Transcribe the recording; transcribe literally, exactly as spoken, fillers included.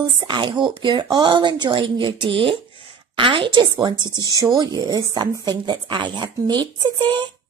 I hope you're all enjoying your day. I just wanted to show you something that I have made today.